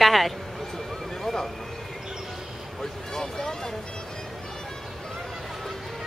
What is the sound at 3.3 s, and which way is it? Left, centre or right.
Vehicle, centre.